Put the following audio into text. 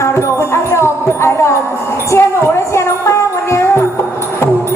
คุณอารมณ์คุณอารมณ์ เชียร์หนูและเชียร์น้องแป้งวันเนี้ย